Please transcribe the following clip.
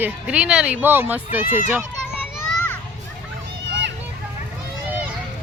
Greenery બહુ મસ્ત છે જો.